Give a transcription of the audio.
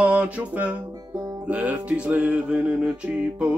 Honcho fell. Lefty's living in a cheap.